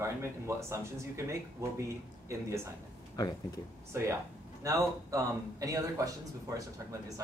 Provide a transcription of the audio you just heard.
Environment and what assumptions you can make will be in the assignment. Okay, thank you. So yeah. Now, any other questions before I start talking about the assignment?